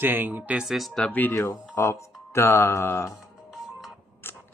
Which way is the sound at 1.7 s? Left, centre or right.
Left.